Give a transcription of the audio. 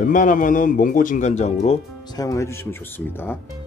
웬만하면은 몽고진간장으로 사용해 주시면 좋습니다.